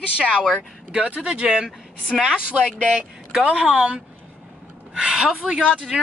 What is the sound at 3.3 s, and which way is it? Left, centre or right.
A woman's voice, right.